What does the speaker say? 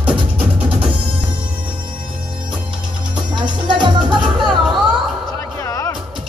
자, 신나게 한번 가볼까요? 자기야.